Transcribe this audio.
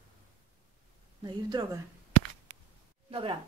No i w drogę. Dobra.